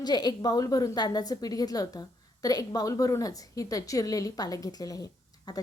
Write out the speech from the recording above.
म्हणजे एक बाऊल भरून तांदळाचं पीठ घेतलं होतं, तर एक बाऊल भरूनच इथं चिरलेली पालक घेतलेली आहे. आता.